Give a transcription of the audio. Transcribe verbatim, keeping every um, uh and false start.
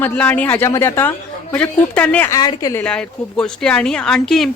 मधला आणि ह्याच्यामध्ये आता म्हणजे खूप त्यांनी ॲड केलेल्या आहेत खूप गोष्टी आणि आणखी.